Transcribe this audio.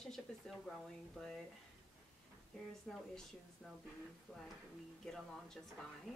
Relationship is still growing, but there's no issues, no beef. Like, we get along just fine.